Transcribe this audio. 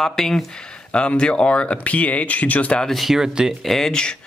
There are a PH he just added here at the edge.